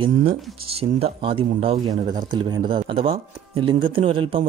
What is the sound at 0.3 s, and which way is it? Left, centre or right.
Speech, right.